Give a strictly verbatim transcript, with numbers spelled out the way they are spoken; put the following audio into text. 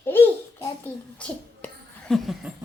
എടി, ഞാൻ തിരിച്ചിട്ടു.